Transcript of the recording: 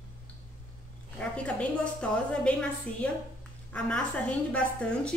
Ela fica bem gostosa, bem macia. A massa rende bastante.